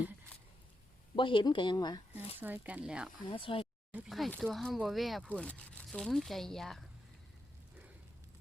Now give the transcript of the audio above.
บ่เห็นก็ยังวะ หาซอยกันแล้ว หาซอย ไข่ตัวเฮาบ่แว่พุ่นสมใจอยาก